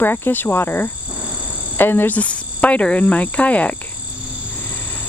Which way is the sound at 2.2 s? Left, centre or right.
Left.